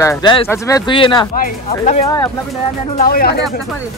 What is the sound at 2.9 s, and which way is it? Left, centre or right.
Speech, left.